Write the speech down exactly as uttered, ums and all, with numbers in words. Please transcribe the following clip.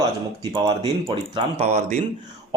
আজ মুক্তি পাওয়ার দিন, পরিত্রাণ পাওয়ার দিন।